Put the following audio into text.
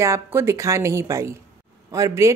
आपको दिखा नहीं पाई। और ब्रेड।